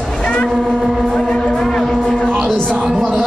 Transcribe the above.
Alles klar, Nummer 3.